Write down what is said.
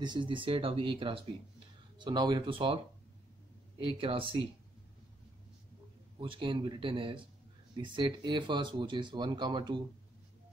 This is the set of the A cross B. So now we have to solve A cross C, which can be written as the set A first, which is 1 comma 2.